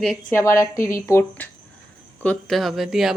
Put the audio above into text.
দেখছি আবার একটি রিপোর্ট করতে হবে, দিয়ে।